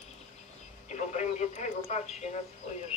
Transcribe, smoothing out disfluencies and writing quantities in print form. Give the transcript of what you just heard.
I w obrębie tego patrzcie na swoje.